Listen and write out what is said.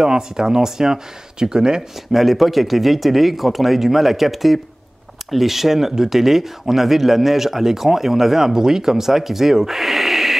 Hein, si tu es un ancien, tu connais. Mais à l'époque, avec les vieilles télés, quand on avait du mal à capter les chaînes de télé, on avait de la neige à l'écran et on avait un bruit comme ça qui faisait.